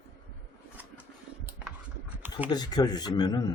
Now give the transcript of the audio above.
소개시켜 주시면은.